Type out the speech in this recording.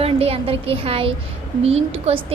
అండి అందరికీ హాయ్. మీ ఇంటికి వస్తే.